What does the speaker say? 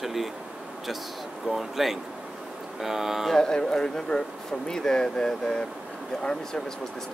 Just go on playing. Yeah, I remember for me the army service was this.